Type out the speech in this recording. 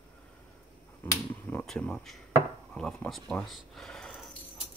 Not too much. I love my spice.